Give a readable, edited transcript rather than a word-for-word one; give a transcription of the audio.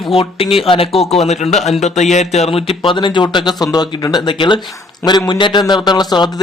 Voting അനക്കമൊക്കെ വന്നിട്ടുണ്ട്. 55,615 വോട്ടൊക്കെ സ്വന്തമാക്കിയിട്ടുണ്ട്. എന്തൊക്കെയാണ് ഒരു മുന്നേറ്റം നടത്താനുള്ള സാധ്യത.